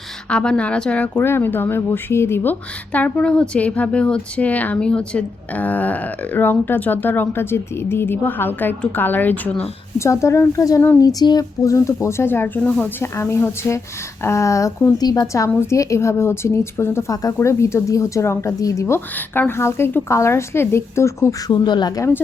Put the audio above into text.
আবার নাড়াচাড়া করে আমি দমে বসিয়ে দিব। তারপরে হচ্ছে এভাবে হচ্ছে আমি হচ্ছে রংটা, জর্দার রংটা যে দিয়ে দিব হালকা একটু কালারের জন্য। জর্দার রংটা যেন নিচে পর্যন্ত পৌঁছায়, যার জন্য হচ্ছে আমি হচ্ছে খুন্তি বা চামচ দিয়ে এভাবে হচ্ছে নিচ পর্যন্ত ফাঁকা করে ভিতর দিয়ে হচ্ছে রংটা দিয়ে দিব, কারণ হালকা একটু কালার আসলে দেখতেও খুব সুন্দর লাগে। আমি।